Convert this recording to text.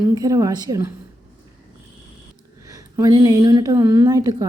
ഭയങ്കര വാശിയാണ്. അവന് നൈനൂനിട്ട് നന്നായിട്ട്.